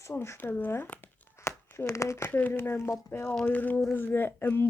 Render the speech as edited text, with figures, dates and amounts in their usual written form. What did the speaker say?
Sonuçta be. Şöyle Kylian Mbappe'ye ayırıyoruz ve.